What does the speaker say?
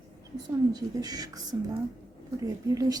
Şimdi son inciyi de şu kısımdan buraya birleştirdim.